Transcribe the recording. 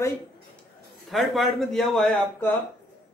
भाई third part में दिया हुआ है आपका।